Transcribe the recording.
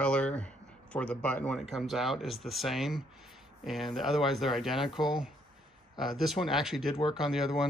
Color for the button when it comes out is the same, and otherwise they're identical. This one actually did work on the other one.